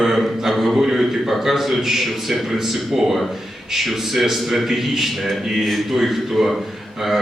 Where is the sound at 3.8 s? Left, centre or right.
Centre.